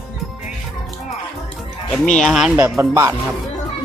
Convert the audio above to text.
จะมีอาหารแบบบ้านๆครับ